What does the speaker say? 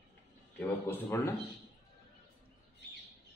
के बाद क्वेश्चन पढ़ना।